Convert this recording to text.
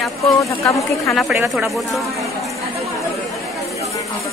आपको धक्का मुक्की खाना पड़ेगा थोड़ा बहुत तो।